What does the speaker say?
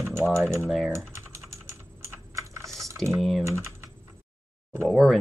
Live in there. Steam. What we're